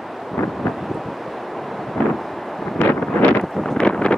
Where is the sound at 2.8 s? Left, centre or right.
Left.